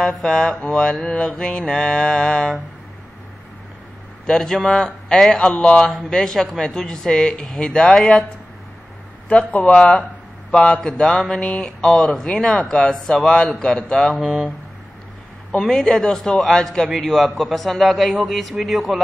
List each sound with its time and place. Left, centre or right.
0.0 s speech: centre
1.0 s mantra: centre
1.7 s speech: centre
4.3 s speech: centre
9.3 s mantra: left
10.5 s speech: centre
15.6 s a man's voice: centre